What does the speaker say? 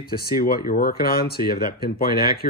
To see what you're working on, so you have that pinpoint accuracy.